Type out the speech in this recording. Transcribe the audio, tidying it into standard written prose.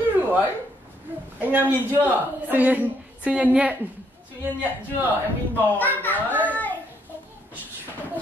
Anh em nhìn chưa? Siêu nhân nhện. Siêu nhân nhện chưa? Em mình bò rồi đấy.